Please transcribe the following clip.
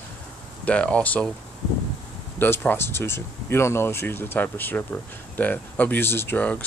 that also does prostitution. You don't know if she's the type of stripper that abuses drugs.